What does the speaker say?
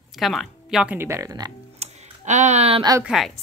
Come on. Y'all can do better than that. Okay.